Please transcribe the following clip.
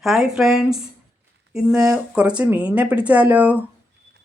Hi friends, ഇന്ന് കുറച്ച് മീനിനെ പിടിച്ചാലോ?